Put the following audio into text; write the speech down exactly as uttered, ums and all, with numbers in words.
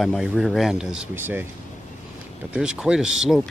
My rear end, as we say. But there's quite a slope.